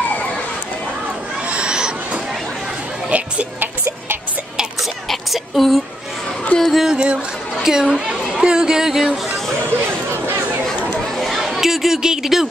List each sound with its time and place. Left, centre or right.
1.5 s owl: centre
3.5 s music: right
5.1 s a sound: centre
6.9 s chatter: centre
11.1 s chatter: centre